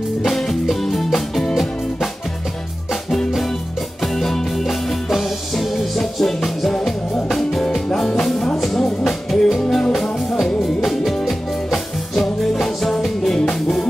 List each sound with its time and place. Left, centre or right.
0.3 s music: centre
3.1 s music: centre
4.6 s music: centre
5.9 s music: centre